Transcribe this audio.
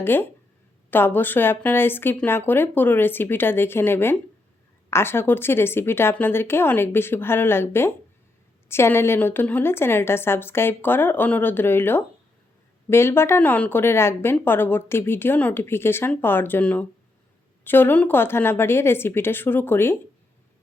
লাগে। তো অবশ্যই আপনারা স্কিপ না করে পুরো রেসিপিটা দেখে নেবেন। আশা করছি রেসিপিটা আপনাদেরকে অনেক বেশি ভালো লাগবে। চ্যানেলে নতুন হলে চ্যানেলটা সাবস্ক্রাইব করার অনুরোধ রইল। Bell button on করে রাখবেন পরবর্তী ভিডিও নোটিফিকেশান পাওয়ার জন্য। চলুন কথা না বাড়িয়ে রেসিপিটা শুরু করি।